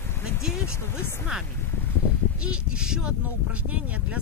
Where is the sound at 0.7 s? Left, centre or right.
Left.